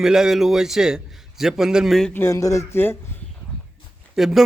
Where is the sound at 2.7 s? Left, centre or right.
Left.